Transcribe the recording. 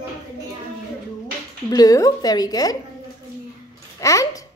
Blue, very good. And?